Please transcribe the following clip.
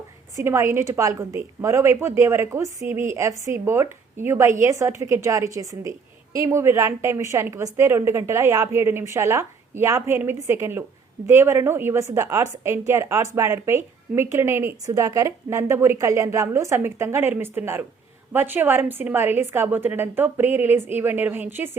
Cinema unit పాల్గొంది. మరోవైపు దేవరకు CBFC board U/A certificate జారీ చేసింది. ఈ movie run time విషయానికి వస్తే 2 గంటల 57 నిమిషాల 58 సెకండ్లు. దేవరను యువసుధ ఆర్ట్స్, ఎన్టీఆర్ ఆర్ట్స్ బ్యానర్పై మిక్కిలినేని సుధాకర్, నందమూరి కళ్యాణ్ రామ్లు సంయుక్తంగా నిర్మిస్తున్నారు. వచ్చే వారం cinema release కాబోతుండటంతో pre release event నిర్వహించి.